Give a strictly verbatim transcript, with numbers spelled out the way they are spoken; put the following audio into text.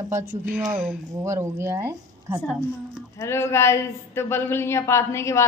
पा चुकी हूँ और गोबर हो गया है खत्म। हेलो गाइस, तो बलगुलियाँ पाथने के बाद।